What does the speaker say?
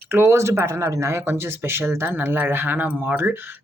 Closed pattern அப்படின்னாவே கொஞ்சம் special தான். நல்ல அழகான மாடல்.